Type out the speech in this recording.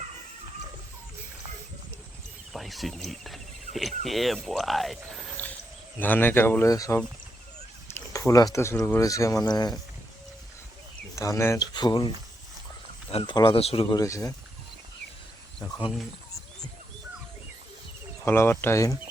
Spicy meat. Yeah, boy. ধানে কেবলে সব ফুল আসতে শুরু করেছে, মানে ধানের ফুল, ধান ফলাতে শুরু করেছে। এখন ফলাবার টাইম।